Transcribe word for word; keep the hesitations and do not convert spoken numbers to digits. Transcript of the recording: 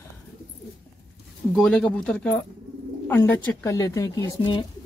गोले कबूतर का अंडा चेक कर लेते हैं कि इसमें।